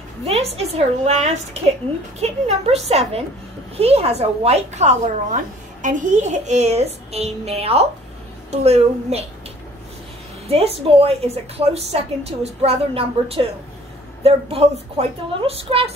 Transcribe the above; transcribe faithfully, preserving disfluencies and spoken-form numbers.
This is her last kitten, kitten number seven. He has a white collar on, and he is a male blue mink. This boy is a close second to his brother number two. They're both quite the little scraps.